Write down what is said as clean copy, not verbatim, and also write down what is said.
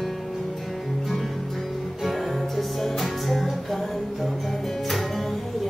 อยากจะสานสัมพันธ์ต่อไปเธอให้